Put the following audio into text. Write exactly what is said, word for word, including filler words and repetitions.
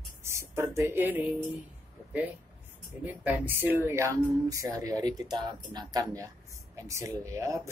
Seperti ini. Oke, ini pensil yang sehari-hari kita gunakan ya, pensil ya.